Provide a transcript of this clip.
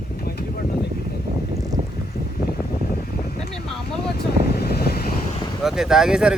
మచిలీపట్నం దగ్గర. అంటే మేము మామూలుగా వచ్చాం. ఓకే, తాగేశారు.